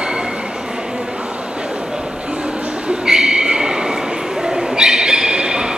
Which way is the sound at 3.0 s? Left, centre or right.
Centre.